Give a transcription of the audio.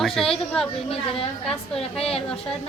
অসহায় তো ভাবি, নিজেরা কাজ করে খাই আর অসহায়।